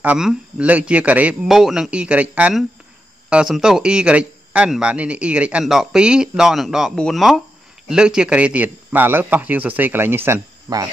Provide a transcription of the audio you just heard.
M លើកជាការ៉េបូកនឹង y n សំទោស y n បាទនេះ y n ដក2ដកនឹងដក4មកលើកជាការ៉េទៀត។ បាទឥឡូវតោះយើងសរសេរកន្លែងនេះសិនបាទ។